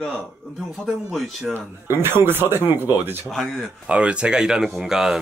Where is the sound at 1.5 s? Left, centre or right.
Right.